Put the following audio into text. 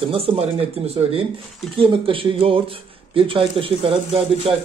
Nasıl marine ettiğimi söyleyeyim. 2 yemek kaşığı yoğurt, 1 çay kaşığı karabiber, 1 çay